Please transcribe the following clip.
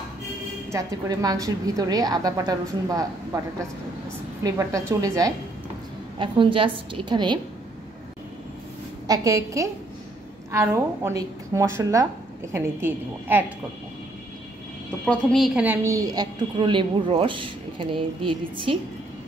যাতে করে মাংসের ভিতরে আদা বাটা রসুন বাটাটা ফ্লেভারটা চলে যায়। এখন জাস্ট এখানে একে একে আরও অনেক মশলা এখানে দিয়ে দেবো, অ্যাড করব। তো প্রথমেই এখানে আমি এক টুকরো লেবুর রস এখানে দিয়ে দিচ্ছি।